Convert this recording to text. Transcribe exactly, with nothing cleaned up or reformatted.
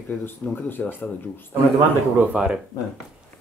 Credo, non credo sia la strada giusta. È una domanda che volevo fare. Eh.